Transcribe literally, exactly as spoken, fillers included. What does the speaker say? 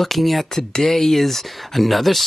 Looking at today is another